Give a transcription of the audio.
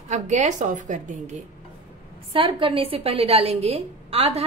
अब gas off कर देंगे। सर्व करने से पहले डालेंगे आधा